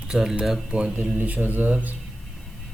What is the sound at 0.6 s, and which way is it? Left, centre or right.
Speech, centre.